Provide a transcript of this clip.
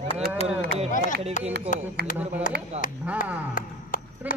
एक और wicket Kharkhedi team को, एक और बड़ा झटका। हाँ।